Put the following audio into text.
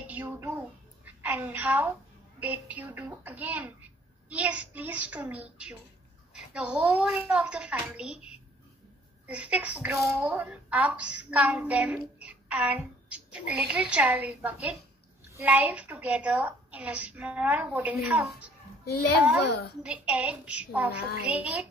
You do? And how did you do again? He is pleased to meet you. The whole of the family, the six grown-ups, count them, and little child Bucket, live together in a small wooden house on the edge of a great